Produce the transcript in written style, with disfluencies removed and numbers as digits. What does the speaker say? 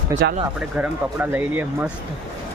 તો ચાલો, આપણે ગરમ કપડાં લઈ લઈએ મસ્ત.